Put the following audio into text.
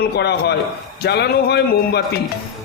করা হয়, জ্বালানো হয় মোমবাতি।